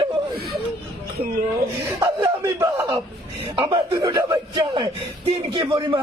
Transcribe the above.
আল্লাহ, আমি বাপ, আমার দুটোটা বাচ্চা তিন কি পরিমাণ।